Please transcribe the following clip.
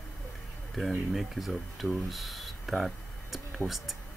Then we make use of those that post.